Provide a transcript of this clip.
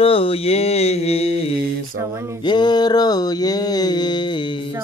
Ye. Yero ye.